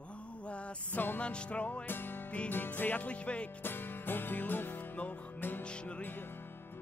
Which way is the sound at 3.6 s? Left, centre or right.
Left.